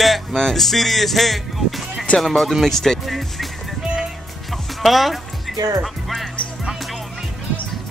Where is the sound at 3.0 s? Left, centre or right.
Centre.